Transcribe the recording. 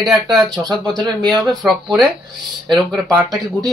এটা একটা 6-7 বছরের মেয়ে হবে, ফ্রক পরে এরকম করে পাড়টাকে গুটিয়ে।